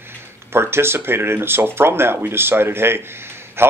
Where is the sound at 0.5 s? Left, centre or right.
Right.